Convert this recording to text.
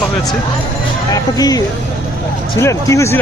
হয়েছে। আপনি কি ছিলেন? কি হয়েছিল?